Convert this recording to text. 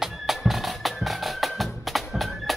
(no speech)